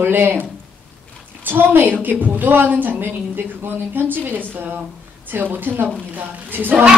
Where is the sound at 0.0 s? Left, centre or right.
Right.